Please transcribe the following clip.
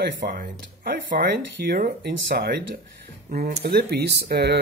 I find? I find here inside the piece.